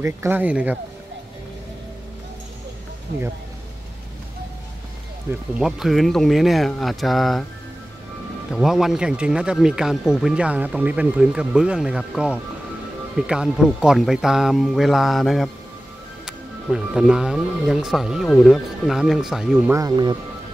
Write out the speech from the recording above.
ใกล้ๆนะครับ นี่ครับ เนี่ยผมว่าพื้นตรงนี้เนี่ยอาจจะ แต่ว่าวันแข่งจริงน่าจะมีการปูพื้นยางนะตรงนี้เป็นพื้นกระเบื้องนะครับ ก็ มีการผุก่อนไปตามเวลานะครับ แต่น้ำยังใสอยู่นะครับ น้ำยังใสอยู่มากนะครับ